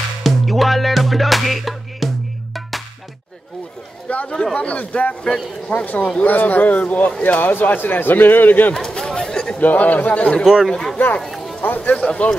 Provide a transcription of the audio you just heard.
You want to learn up a doggy? Yeah, I was really bumping this Daft Punk song last night. Yeah, I was watching that shit. Let me hear it again. The recording. No, it's